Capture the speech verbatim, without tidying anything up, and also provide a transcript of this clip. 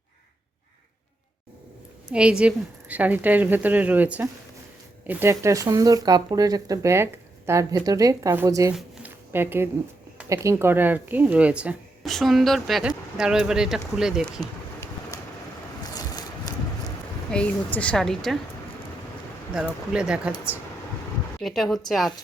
এই যে শাড়িটা এর ভেতরে রয়েছে, এটা একটা সুন্দর কাপড়ের একটা ব্যাগ, তার ভেতরে কাগজে প্যাকেট প্যাকিং করা আর কি রয়েছে। সুন্দর প্যাকেট। দাঁড়াও এবারে এটা খুলে দেখি। এই হচ্ছে শাড়িটা, দাঁড়াও খুলে দেখাচ্ছি। এটা হচ্ছে আঁচল।